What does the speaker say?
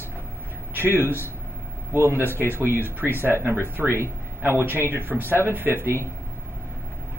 Choose, well, in this case we'll use preset number 3, and we'll change it from 750.